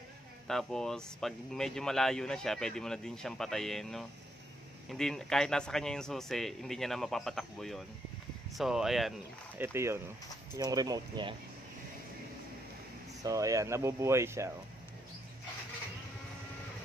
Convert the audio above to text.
Tapos, pag medyo malayo na siya, pwede mo na din siyang patayin, no? Hindi, kahit nasa kanya yung susi, hindi niya na mapapatakbo yon. So, ayan, ito yon yung remote niya. So, ayan, nabubuhay siya. Oh.